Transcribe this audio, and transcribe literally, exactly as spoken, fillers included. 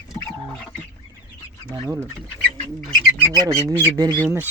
Ha. Lan oğlum, bu var ya, bu büyüyünce beni dövmez.